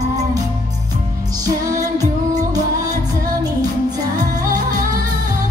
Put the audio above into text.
ฉันรู้ว่าเธอมีคำถาม